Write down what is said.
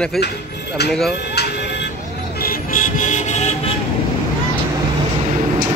अपने को।